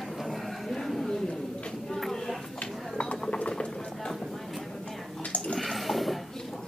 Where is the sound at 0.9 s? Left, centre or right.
Centre.